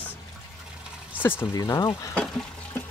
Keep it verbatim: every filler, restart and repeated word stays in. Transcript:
System view now.